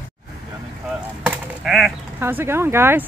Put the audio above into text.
Yeah, and then cut on. How's it going, guys?